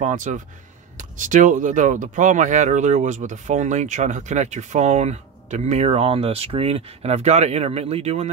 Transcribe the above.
Responsive. Still, the problem I had earlier was with the phone link, trying to connect your phone to mirror on the screen, and I've got it intermittently doing that.